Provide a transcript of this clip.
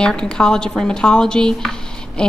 American College of Rheumatology.